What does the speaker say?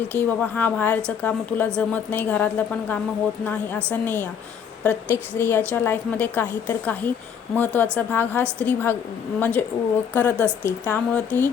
की बाबा हा बाहेरचं काम तुला जमत नाही, घरातलं पण कामं होत नाही, असं नाही आहे. प्रत्येक स्त्रियाच्या लाईफमध्ये काही तर काही महत्त्वाचा भाग हा स्त्री भाग म्हणजे करत असते. त्यामुळं ती.